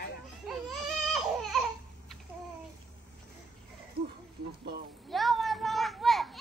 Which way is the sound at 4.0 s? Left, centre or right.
Right.